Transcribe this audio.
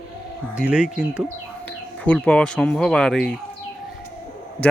দিলেই কিন্তু ফুল পাওয়া সম্ভব। আর এই।